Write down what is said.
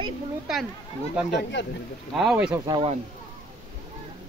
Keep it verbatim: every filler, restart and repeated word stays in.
Ay, pulutan. Pulutan dyan. Ah, way sawsawan.